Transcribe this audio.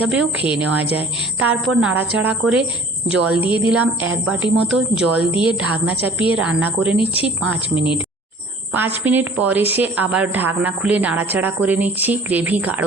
হিসাবেও খেয়ে নেওয়া যায়। তারপর নাড়াচাড়া করে জল দিয়ে দিলাম এক বাটি মতো। জল দিয়ে ঢাকনা চাপিয়ে রান্না করে নিচ্ছি 5 মিনিট। 5 মিনিট পর এসে আবার ঢাকনা খুলে নাড়াচাড়া করে নিচ্ছি। গ্রেভি গাঢ়।